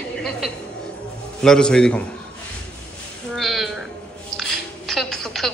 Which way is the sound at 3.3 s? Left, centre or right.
Centre.